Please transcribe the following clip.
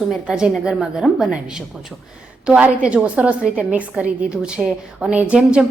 ઉમેરતા જઈને ગરમા ગરમ બનાવી શકો છો. તો આ રીતે જુઓ, સરસ રીતે મિક્સ કરી દીધું છે અને જેમ જેમ